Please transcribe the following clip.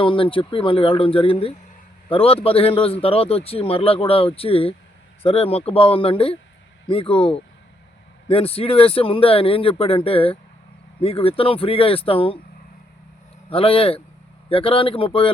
ఉందని చెప్పి మళ్ళీ వెళ్ళడం జరిగింది. తర్వాత 15 రోజుల తర్వాత వచ్చి మరలా కూడా వచ్చి, సరే మొక్క బాగుందండి, మీకు నేను సీడ్ వేసే ముందే ఆయన ఏం చెప్పాడంటే, మీకు విత్తనం ఫ్రీగా ఇస్తాము, అలాగే ఎకరానికి 30,000.